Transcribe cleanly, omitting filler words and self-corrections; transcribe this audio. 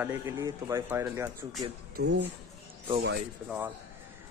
के लिए। तो भाई फाइनली आ चुकी है धूप। तो भाई फिलहाल।